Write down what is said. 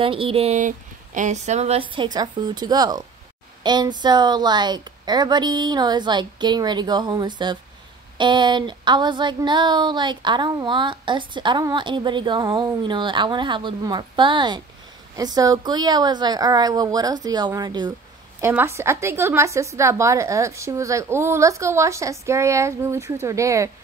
Done eating, and some of us takes our food to go. And so, like, everybody, you know, is, like, getting ready to go home and stuff. And I was like, no, like, I don't want anybody to go home, you know, like, I want to have a little bit more fun. And so Kuya was like, all right, well, what else do y'all want to do? And I think it was my sister that brought it up. She was like, oh, let's go watch that scary-ass movie, Truth or Dare.